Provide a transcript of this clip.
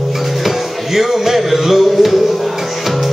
You may be low.